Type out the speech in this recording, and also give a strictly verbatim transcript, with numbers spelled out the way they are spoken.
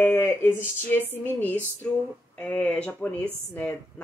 É, existia esse ministro é, japonês, né,